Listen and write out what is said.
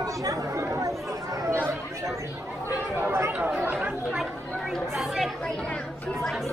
Like sick right now. She's like.